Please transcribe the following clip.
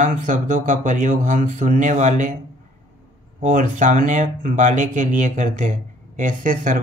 शब्दों का प्रयोग हम सुनने वाले और सामने वाले के लिए करते हैं। ऐसे।